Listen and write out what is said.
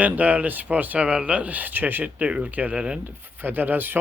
Değerli spor severler, çeşitli ülkelerin federasyon